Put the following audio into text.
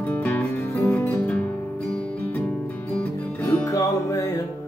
Blue collar man.